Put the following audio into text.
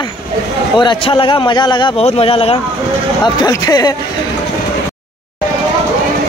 और अच्छा लगा, मज़ा लगा, बहुत मज़ा लगा। अब चलते हैं।